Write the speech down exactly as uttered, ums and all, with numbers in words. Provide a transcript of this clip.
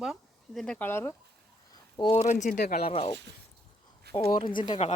ഇതിന്റെ colour ഓറഞ്ചിന്റെ കളറാവും, ഓറഞ്ചിന്റെ colour.